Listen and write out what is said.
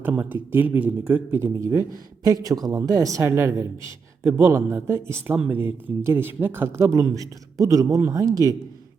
Matematik, dil bilimi, gök bilimi gibi pek çok alanda eserler vermiş ve bu alanlarda İslam medeniyetinin gelişimine katkıda bulunmuştur. Bu durum onun hangi